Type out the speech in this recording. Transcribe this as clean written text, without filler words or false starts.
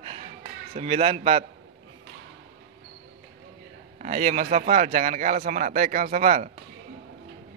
9-4. Ayo Mas Noval, jangan kalah sama anak TK Mas Noval.